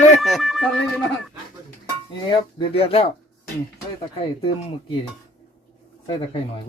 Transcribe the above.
สั่นเลยพี่น้อง นี่ครับเดือดๆแล้วนี่ใส่ตะไคร้เติมเมื่อกี้นี่ ใส่ตะไคร้หน่อย